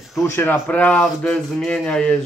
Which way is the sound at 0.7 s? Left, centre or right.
Centre.